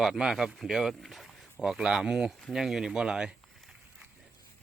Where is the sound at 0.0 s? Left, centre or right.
Centre.